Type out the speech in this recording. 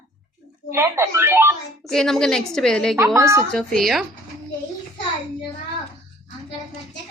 Okay, നമുക്ക് next പേജിലേക്ക് പോവാം. സ്വിച്ച് ഓഫ് ചെയ്യാം.